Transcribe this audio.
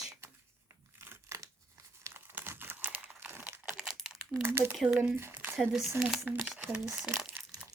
Bakalım tadısı nasılmış tadısı.